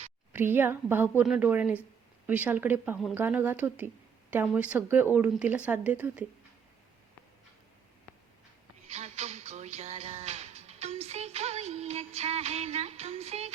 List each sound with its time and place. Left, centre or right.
0.3 s speech: centre
8.9 s music: right